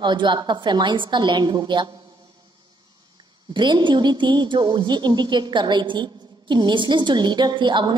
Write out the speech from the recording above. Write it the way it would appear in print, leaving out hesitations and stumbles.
जो आपका फेमाइंस का लैंड हो गया। ड्रेन थ्योरी थी जो ये इंडिकेट कर रही थी कि नेशनलिस्ट जो लीडर थे अब उन्हें।